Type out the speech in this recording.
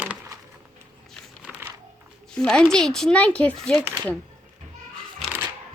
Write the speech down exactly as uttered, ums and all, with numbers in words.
Önce içinden keseceksin.